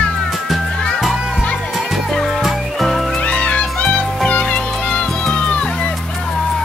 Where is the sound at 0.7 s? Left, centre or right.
Centre.